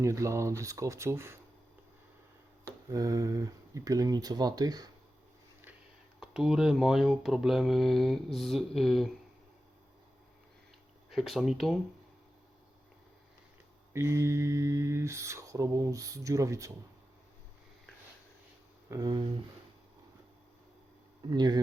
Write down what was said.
Dla dyskowców i pielęgnicowatych, które mają problemy z heksamitą i z chorobą z dziurawicą. Nie wiem.